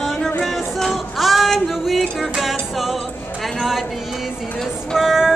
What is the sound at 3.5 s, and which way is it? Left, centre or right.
Speech, centre.